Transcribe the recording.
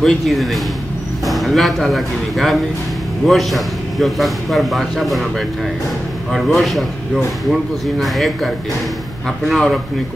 कोई चीज़ नहीं। अल्लाह ताला की निगाह में वो शख्स जो तख्त पर बादशाह बना बैठा है और वो शख्स जो खून पसीना एक करके अपना और अपनी।